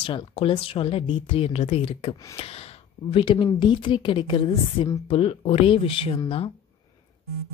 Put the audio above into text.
கொலஸ்ட்ராலில் D3ன்றது இருக்குது. Vitamin D3 கிடைக்கிறது simple, ஒரே விஷயந்தான்.